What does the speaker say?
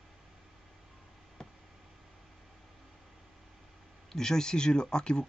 Déjà ici, j'ai le A qui vous